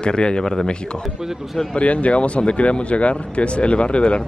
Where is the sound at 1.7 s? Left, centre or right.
Left.